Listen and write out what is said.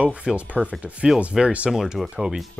Feels perfect. It feels very similar to a Kobe.